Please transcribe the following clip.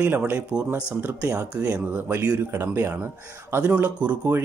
അവളെ പൂർണ്ണ സംതൃപ്തയാക്കുക എന്നത് വലിയൊരു കടമ്പയാണ്. അതിനുള്ള കുറുക്കുവഴി.